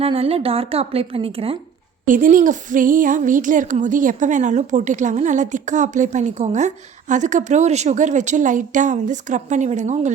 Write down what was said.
நான் நல்லா டார்க்காக அப்ளை பண்ணிக்கிறேன். இது நீங்கள் ஃப்ரீயாக வீட்டில் இருக்கும்போது எப்போ வேணாலும் போட்டுக்கலாங்க. நல்லா திக்காக அப்ளை பண்ணிக்கோங்க. அதுக்கப்புறம் ஒரு சுகர் வச்சு லைட்டாக வந்து ஸ்க்ரப் பண்ணி விடுங்க. உங்கள்.